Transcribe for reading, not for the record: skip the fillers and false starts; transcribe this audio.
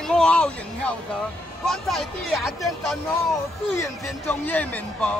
我好营销的，棺材底下见真好，自然天中也面包。